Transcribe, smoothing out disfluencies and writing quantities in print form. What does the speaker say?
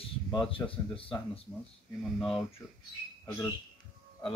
بادشاہ سٕنٛدِس صحنس منٛز، یِمن ناو چھُ حضرت۔